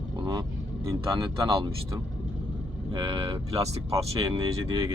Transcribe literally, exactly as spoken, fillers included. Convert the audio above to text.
Bunu internetten almıştım. Ee, plastik parça yenileyici diye.